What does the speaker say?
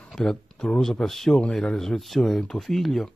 Per la dolorosa passione e la resurrezione del tuo Figlio.